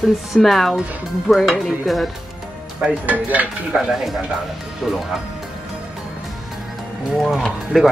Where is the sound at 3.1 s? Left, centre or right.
Right.